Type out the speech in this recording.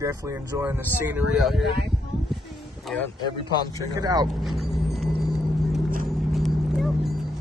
Definitely enjoying the scenery out here. Yeah, every palm tree. Check it out.